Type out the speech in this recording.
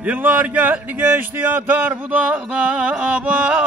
Yıllar geldi geçti yatar bu dağda.